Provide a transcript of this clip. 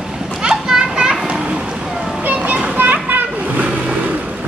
Naik ke atas ke jembatan.